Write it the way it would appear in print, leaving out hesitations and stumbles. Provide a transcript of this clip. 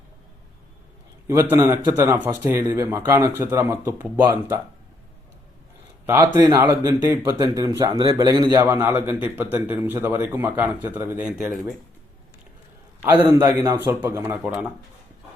ಇವತ್ತಿನ ನಕ್ಷತ್ರ ನಾವು ಫಸ್ಟ್ ಹೇಳಿದ್ವಿ, ಮಕಾ ನಕ್ಷತ್ರ ಮತ್ತು ಪುಬ್ಬ ಅಂತ. ರಾತ್ರಿ 4 ಗಂಟೆ 28 ನಿಮಿಷ, ಅಂದರೆ ಬೆಳಗಿನ ಜಾವ 4 ಗಂಟೆ 28 ನಿಮಿಷದವರೆಗೂ ಮಕಾ ನಕ್ಷತ್ರವಿದೆ ಅಂತ ಹೇಳಿದ್ವಿ. ಆದ್ದರಿಂದಾಗಿ ನಾವು ಸ್ವಲ್ಪ ಗಮನ ಕೊಡೋಣ.